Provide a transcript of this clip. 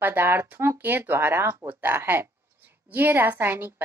पदार्थों के द्वारा होता है। ये रासायनिक।